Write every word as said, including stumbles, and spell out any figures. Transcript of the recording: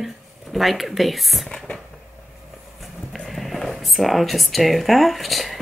Like this. So I'll just do that.